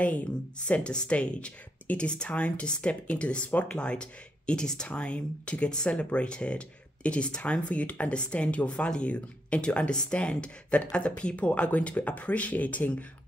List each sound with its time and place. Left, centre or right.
0.0 s speech: left